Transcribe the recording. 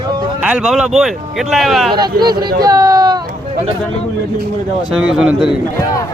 હાલ બાબલા બોલ, કેટલા આવ્યા? 2630.